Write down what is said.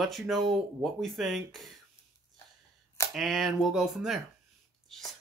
Let you know what we think, and we'll go from there.